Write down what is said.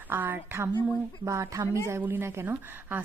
আর ঠাম্মু বা ঠাম্মি যাই বলি না কেন,